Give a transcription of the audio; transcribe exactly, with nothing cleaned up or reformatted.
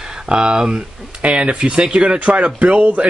Um, and if you think you're gonna try to build